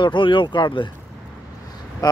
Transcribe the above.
ټول یو کارت دی.